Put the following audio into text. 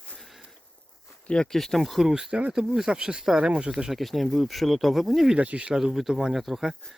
Jakieś tam chrusty, ale to były zawsze stare, może też jakieś, nie wiem, były przelotowe, bo nie widać ich śladów bytowania trochę.